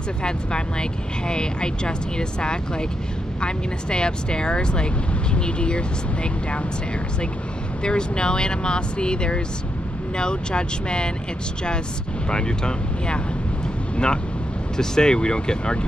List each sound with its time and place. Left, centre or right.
0.2 s speech: left
7.8 s speech: left
12.3 s speech: left